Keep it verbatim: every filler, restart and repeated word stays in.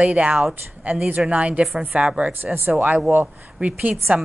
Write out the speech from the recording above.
Laid out, and these are nine different fabrics, and so I will repeat some.